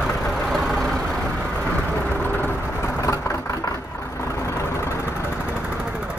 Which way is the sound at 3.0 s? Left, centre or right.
Left.